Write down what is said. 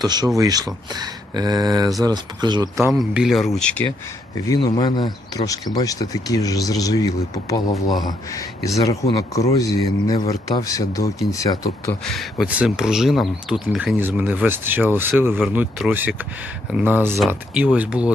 То що вийшло? Зараз покажу. Там біля ручки він у мене трошки, бачите, такий вже зржавілий, попала влага. І за рахунок корозії не вертався до кінця. Тобто оцим пружинам тут механізм не вистачало сили вернути тросик назад. І ось було.